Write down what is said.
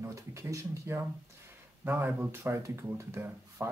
Notification here. Now I will try to go to the